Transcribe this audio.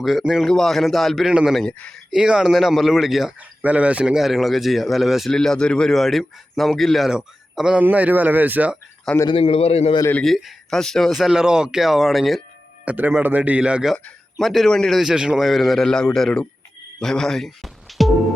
നിങ്ങൾക്ക് വാഹനം താല്പര്യം ഉണ്ടെന്നുണ്ടെങ്കിൽ ഈ കാണുന്ന നമ്പറിൽ വിളിക്കുക. വിലപേശലും കാര്യങ്ങളൊക്കെ ചെയ്യുക. വിലപേശലില്ലാത്തൊരു പരിപാടിയും നമുക്കില്ലല്ലോ. അപ്പോൾ നന്നായിട്ട് വില പേശുക. എന്നിട്ട് നിങ്ങൾ പറയുന്ന വിലയിലേക്ക് customer seller okay ആവുകയാണെങ്കിൽ എത്രയും പെട്ടെന്ന് ഡീലാക്കുക. മറ്റൊരു വണ്ടിയുടെ വിശേഷങ്ങളുമായി വരുന്നവരെല്ലാ കൂട്ടുകാരോടും ബൈ ബൈ.